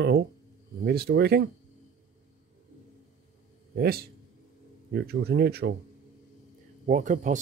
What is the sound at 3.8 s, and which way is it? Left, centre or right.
Speech, right.